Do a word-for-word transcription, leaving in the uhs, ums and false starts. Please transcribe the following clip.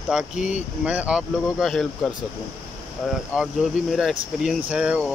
ताकि मैं आप लोगों का हेल्प कर सकूं और जो भी मेरा एक्सपीरियंस है।